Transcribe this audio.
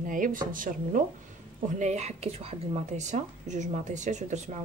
هنايا باش نشرملو. وهنايا حكيت واحد المطيشه، جوج مطيشات، ودرت معاهم.